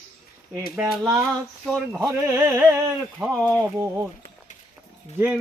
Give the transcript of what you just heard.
এ বেলা তোর ঘরের খবর যে।